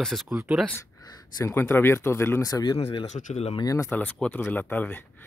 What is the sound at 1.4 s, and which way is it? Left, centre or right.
Speech, left.